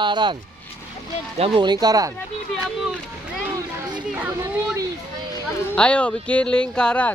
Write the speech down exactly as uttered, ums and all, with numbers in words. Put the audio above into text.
Nyambung lingkaran. Ayo bikin lingkaran.